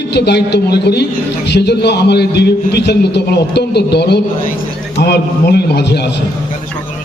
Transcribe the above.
দায়িত্ব মনে করি। সেজন্য আমার এই দিনের প্রতিষ্ঠানগুলো আমার অত্যন্ত দরদ আমার মনের মাঝে আছে।